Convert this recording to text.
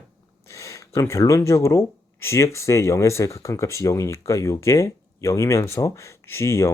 그럼 결론적으로 gx의 0에서의 극한값이 0이니까 요게 0이면서 g0